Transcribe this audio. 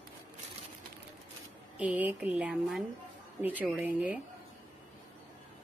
एक लेमन निचोड़ेंगे।